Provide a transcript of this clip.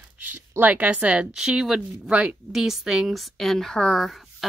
Like I said, she would write these things in her